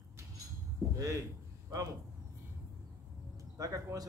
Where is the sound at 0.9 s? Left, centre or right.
Right.